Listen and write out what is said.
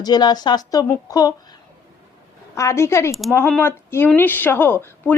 জেলা স্বাস্থ্য মুখ্য আধিকারিক মোহাম্মদ ইউনিস সহ।